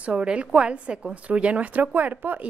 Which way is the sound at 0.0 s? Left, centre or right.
Centre.